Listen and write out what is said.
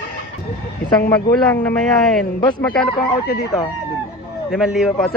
Isang magulang na mayahin. Boss, magkano po ang out nyo dito? 5,000 po.